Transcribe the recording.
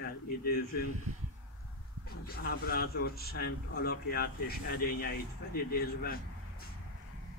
Idézünk, az ábrázolt szent alakját és erényeit felidézve.